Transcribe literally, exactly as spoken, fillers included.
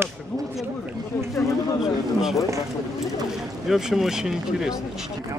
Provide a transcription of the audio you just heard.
И, в общем, очень интересно чтиво.